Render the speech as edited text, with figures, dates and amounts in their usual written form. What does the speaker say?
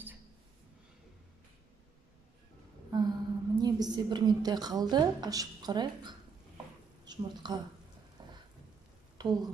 Міне, бізде бір минуттай қалды. Ашып қарайық. Жұмыртқа толығы.